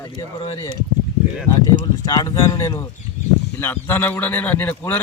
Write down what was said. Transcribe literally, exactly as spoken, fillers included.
Temporary ఆ table stand fan నేను ఇలా అద్దన్నా కూడా నేను నేను కూలర్.